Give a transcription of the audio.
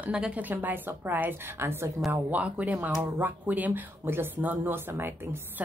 Not gonna catch him by surprise. And so if I walk with him, I rock with him, I just not know some my things.